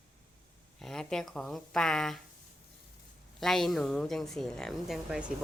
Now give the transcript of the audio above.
หาแต่ของป่า ไล่หนูจั่งซี้ล่ะ มันจั่งค่อยสิ